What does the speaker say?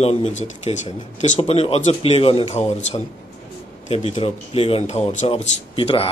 लाउनु मिल्छ, त्यो केही छैन। त्यसको पनि अझ प्ले गर्ने ठाउँहरू छन्, त्यहाँभित्र प्ले गर्ने ठाउँहरू छन्। अब भित्र।